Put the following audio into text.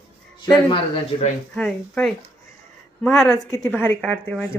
शिवाजी महाराजांची ड्रॉइंग. हाय पाय, महाराज किती भारी काढते माझे.